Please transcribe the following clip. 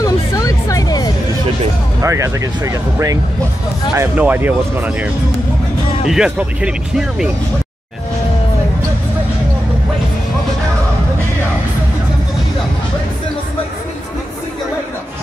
I'm so excited. You should be. All right, guys, I can show you guys the ring. I have no idea what's going on here. You guys probably can't even hear me.